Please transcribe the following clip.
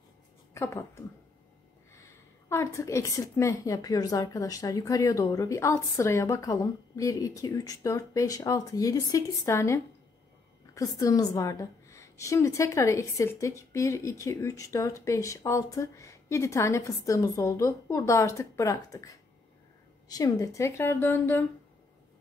Kapattım. Artık eksiltme yapıyoruz arkadaşlar. Yukarıya doğru bir alt sıraya bakalım. 1, 2, 3, 4, 5, 6, 7, 8 tane fıstığımız vardı. Şimdi tekrar eksilttik. 1, 2, 3, 4, 5, 6, 7 tane fıstığımız oldu. Burada artık bıraktık. Şimdi tekrar döndüm.